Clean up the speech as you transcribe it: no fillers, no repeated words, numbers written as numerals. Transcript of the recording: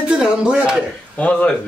なんぼやて。ほんまそうです。